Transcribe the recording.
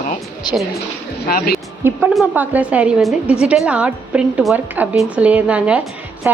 சரிங்க. ஃபேப்ரிக். இப்போ நம்ம பார்க்குற saree வந்து digital art print work அப்படின்னு சொல்லியிருந்தாங்க.